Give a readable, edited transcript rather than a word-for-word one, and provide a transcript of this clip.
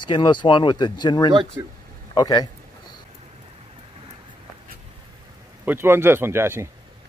Skinless one with the Ginrin. Doitsu. Okay. Which one's this one, Joshy?